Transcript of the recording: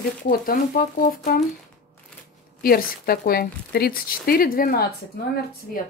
Коттон упаковка. Персик такой. 34,12 номер цвета.